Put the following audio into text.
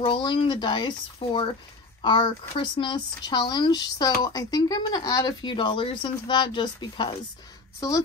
Rolling the dice for our Christmas challenge. So I think I'm going to add a few dollars into that just because. So let's